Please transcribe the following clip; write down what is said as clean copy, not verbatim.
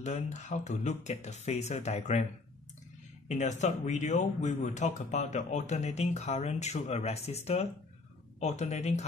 Learn how to look at the phasor diagram. In the third video, we will talk about the alternating current through a resistor, alternating